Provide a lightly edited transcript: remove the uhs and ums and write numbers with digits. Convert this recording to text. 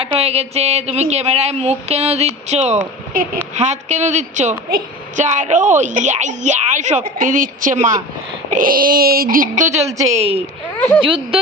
হয়ে গেছে। তুমি ক্যামেরায় মুখ কেন দিচ্ছ? হাত কেন দিচ্ছ? চারো ইয়া ইয়া শক্তি দিচ্ছে মা। এই যুদ্ধ চলছে, যুদ্ধ।